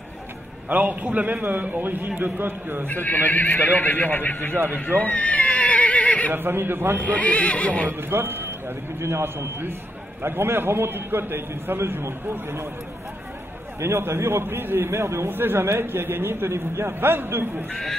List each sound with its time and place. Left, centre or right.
0.7 s a man's voice: right
2.9 s speech: left
5.0 s neigh: left
6.3 s a man's voice: right
7.0 s speech: left
8.1 s a man's voice: right
13.7 s a man's voice: right
14.9 s speech: right
15.2 s a man's voice: right